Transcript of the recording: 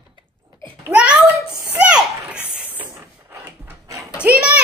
Round 6. Team